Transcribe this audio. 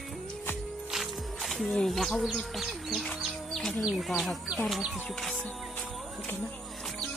నేను ఆవులు ఇంకా తర్వాత చూపిస్తాను, ఓకేనా?